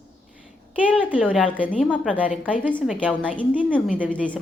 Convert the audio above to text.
കേരളത്തിൽ ഒരാൾക്ക് നിയമപ്രകാരം കൈവശം വയ്ക്കാവുന്ന ഇന്ത്യൻ നിർമ്മിത വിദേശ